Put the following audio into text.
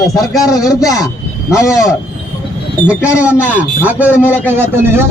ಸರ್ಕಾರದ ವಿರುದ್ಧ ನಾವು ಧಿಕ್ಕಾರವನ್ನ ಹಾಕೋದ್ರ ಮೂಲಕ ಇವತ್ತು ನಿಜ.